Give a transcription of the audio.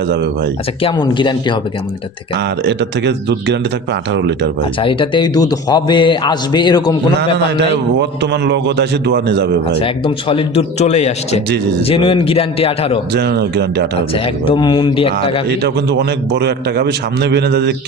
যাবে ভাই। আচ্ছা, কেমন গ্যারান্টি হবে কেমন এটা থেকে? আর এটা থেকে দুধ গ্যারান্টি থাকবে 18 লিটার ভাই। আচ্ছা, এটাতে এই দুধ হবে আসবে এরকম কোনো ব্যাপার না না না, এটা নাই। বর্তমান লগত এসে দোয়া নিয়ে যাবে ভাই। আচ্ছা, একদম সলিড দুধ চলেই আসছে। জি। Genuine guarantee 18। General guarantee 18 litre ভাই। আচ্ছা, একদম মুন্ডি একটা গাভী। আর এটাও কিন্তু অনেক বড় একটা গাভী, সামনে বেনে যায়।